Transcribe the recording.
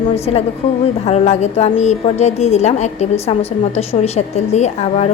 মরিচে লাগবে, খুবই ভালো লাগে। তো আমি এই পর্যায়ে দিয়ে দিলাম 1 টেবিল চামচের মতো সরিষার তেল দিয়ে আবারও।